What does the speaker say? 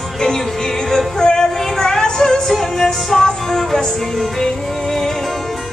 Can you hear the prairie grasses in the soft caressing wind?